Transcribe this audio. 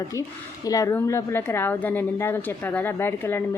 ఇలా రూమ్ లోపలికి రావద్దని నేను ఇందాక చెప్పా కదా, బయటకు వెళ్ళండి.